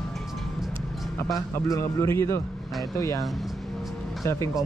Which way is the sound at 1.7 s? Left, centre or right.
Left.